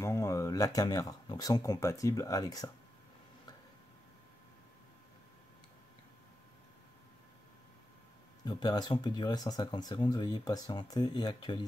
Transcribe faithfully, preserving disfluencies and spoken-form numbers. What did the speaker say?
euh, la caméra. Donc, ils sont compatibles Alexa. L'opération peut durer cent cinquante secondes, veuillez patienter et actualiser.